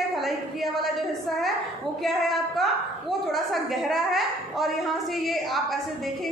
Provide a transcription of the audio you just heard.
खलाई क्रिया वाला जो हिस्सा है वो क्या है आपका, वो थोड़ा सा गहरा है। और यहाँ से ये आप ऐसे देखेंगे।